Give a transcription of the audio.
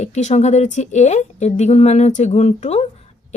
একটি সংখ্যা ধরেছি এ, এর দ্বিগুণ মানে হচ্ছে গুণ 2।